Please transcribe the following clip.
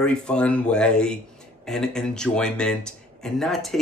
Fun way and enjoyment, and not